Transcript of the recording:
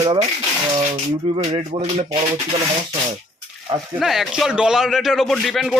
দাদা, ইউটিউবের রেট বলে দিলে পরবর্তীকালে সমস্যা হয়। আজকে না, অ্যাকচুয়াল ডলার রেটের ওপর ডিপেন্ড।